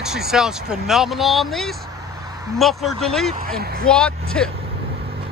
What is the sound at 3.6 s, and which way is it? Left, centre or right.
Speech, right.